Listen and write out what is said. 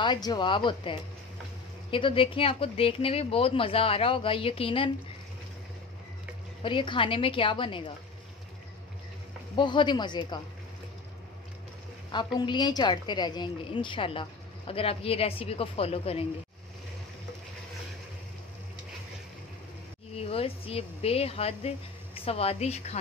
जवाब होता है। ये तो देखें, आपको देखने में बहुत मज़ा आ रहा होगा यकीनन। और ये खाने में क्या बनेगा, बहुत ही मज़े का। आप उंगलियां ही चाटते रह जाएंगे इंशाल्लाह अगर आप ये रेसिपी को फॉलो करेंगे। व्यूअर्स, ये बेहद स्वादिष्ट खाना।